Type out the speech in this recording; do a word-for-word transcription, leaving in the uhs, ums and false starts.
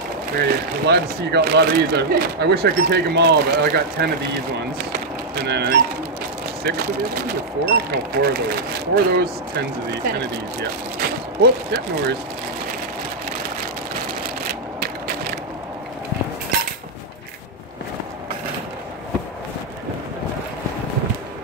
Okay, I'm glad to see you got a lot of these. I, I wish I could take them all, but I got ten of these ones. And then I think six of the other ones, or four? No, four of those. Four of those, tens of these, ten of these, yeah. Oh, yeah, no worries.